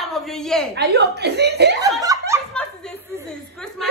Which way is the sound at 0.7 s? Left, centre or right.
Right.